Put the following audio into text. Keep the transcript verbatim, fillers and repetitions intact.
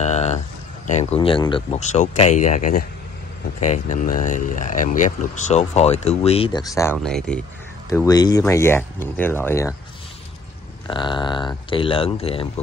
À, em cũng nhận được một số cây ra cả nha. Ok, năm nay em ghép được số phôi tứ quý, đợt sau này thì tứ quý với mai vàng, những cái loại à, cây lớn thì em cũng.